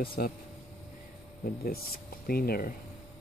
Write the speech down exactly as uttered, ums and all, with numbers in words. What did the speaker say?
This up with this cleaner.